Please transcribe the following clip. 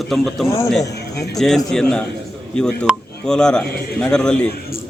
99ನೇ ಜಯಂತಿಯನ್ನು ಇವತ್ತು ಕೋಲಾರ ನಗರದಲ್ಲಿ.